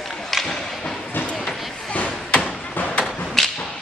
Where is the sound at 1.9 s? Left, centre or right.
Left.